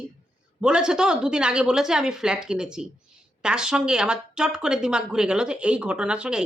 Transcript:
বলেছে তো, দুদিন আগে বলেছে আমি ফ্ল্যাট কিনেছি। তার সঙ্গে আমার চট করে দিমাগ ঘুরে গেল যে এই ঘটনার সঙ্গে।